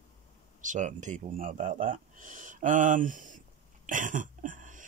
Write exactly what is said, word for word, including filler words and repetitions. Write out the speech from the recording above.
Certain people know about that. Um,